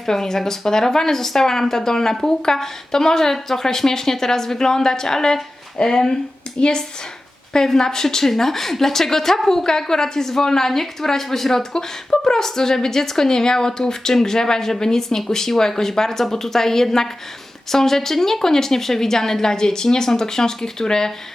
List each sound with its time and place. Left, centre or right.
0.0 s a woman's voice: centre
7.5 s a woman's voice: centre